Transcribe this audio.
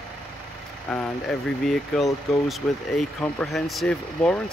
And every vehicle goes with a comprehensive warranty.